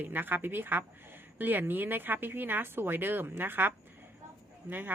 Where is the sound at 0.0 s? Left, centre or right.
Right.